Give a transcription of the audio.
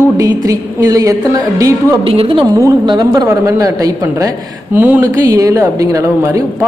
D3 இதில் எத்தனை D2 அப்படிங்கிறது நான் 3 நம்பர் வர மாதிரி நான் டைப் பண்ணுறேன். 3க்கு 7 அப்படிங்கிற அளவு மாதிரி.